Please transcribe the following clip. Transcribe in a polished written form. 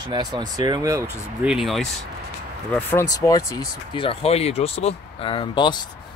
S-line steering wheel, which is really nice. We have our front sport seats. These are highly adjustable and embossed.